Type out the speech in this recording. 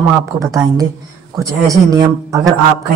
हम आपको बताएंगे कुछ ऐसे नियम, अगर आप कहीं।